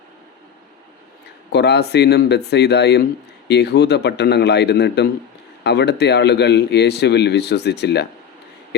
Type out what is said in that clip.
കൊറാസീനും ബെത്സയിദായും യഹൂദ പട്ടണങ്ങളായിരുന്നിട്ടും അവിടുത്തെ ആളുകൾ യേശുവിൽ വിശ്വസിച്ചില്ല.